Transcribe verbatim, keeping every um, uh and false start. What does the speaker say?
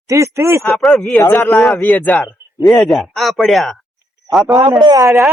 ત્રીસ ત્રીસ. આપડે વીસ હજાર લાયા, વીસ હજાર. બે હજાર. આ પડ્યા. આ તો હે ને. આપણે.